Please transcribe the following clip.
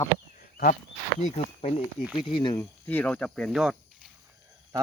ครับ นี่คือเป็นอีกวิธีหนึ่งที่เราจะเปลี่ยนยอด